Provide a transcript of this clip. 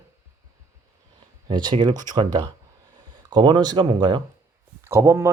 네, 체계를 구축한다. 거버넌스가 뭔가요?